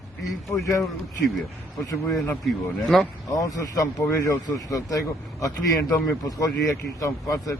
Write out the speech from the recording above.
I powiedziałem uczciwie, potrzebuję na piwo, nie? No. A on coś tam powiedział, coś tamtego, a klient do mnie podchodzi, jakiś tam facet.